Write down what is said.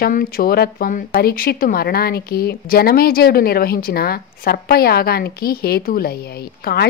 చోరత్వం పరీక్షిత్తు మరణానికి, జనమేజయుడు నిర్వహించిన సర్పయాగానికి హేతువులయ్యాయి.